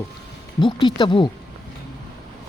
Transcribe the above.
묵도 있다, 묵.